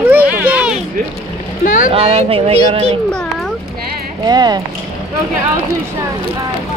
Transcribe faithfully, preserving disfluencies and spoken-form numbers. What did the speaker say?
Leaking! Mom, I don't think they got any. Mom. Yeah. Okay, I'll do. Uh,